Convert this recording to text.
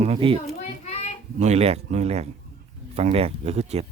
พี่ หน่วยแรก หน่วยแรก ฝั่งแรกก็คือ 7